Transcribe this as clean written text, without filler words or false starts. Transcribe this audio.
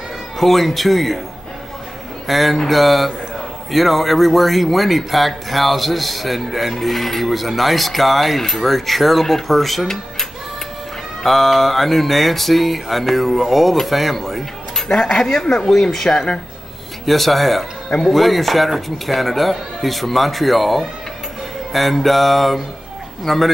Pulling to you. And, you know, everywhere he went, he packed houses, and he was a nice guy. He was a very charitable person. I knew Nancy. I knew all the family. Now, have you ever met William Shatner? Yes, I have. And William Shatner's from Canada. He's from Montreal. And I met